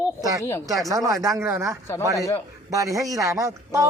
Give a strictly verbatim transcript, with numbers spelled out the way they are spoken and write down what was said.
จาก คนนี้อย่าง จากสาวหน่อยดังแล้วนะ สาวน้อยดังแล้ว บาดนี้ให้อีหลามาต่อ